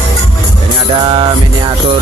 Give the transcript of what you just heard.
Ini ada miniatur.